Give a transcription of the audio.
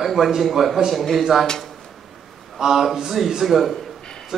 元清县发生火灾，啊，以至于这个。